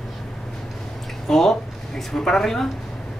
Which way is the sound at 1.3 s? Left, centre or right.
Centre.